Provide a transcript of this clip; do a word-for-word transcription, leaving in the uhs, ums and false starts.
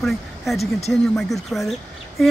Had to continue my good credit.